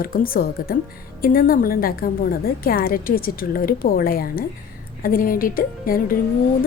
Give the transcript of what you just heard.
എല്ലാവർക്കും സ്വാഗതം. ഇന്ന് നമ്മൾ ഉണ്ടാക്കാൻ പോണത് ക്യാരറ്റ് വെച്ചിട്ടുള്ള ഒരു പോളയാണ്. അതിന് വേണ്ടിയിട്ട് ഞാനിവിടെ ഒരു 3